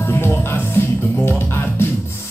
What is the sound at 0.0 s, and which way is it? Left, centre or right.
Music, left.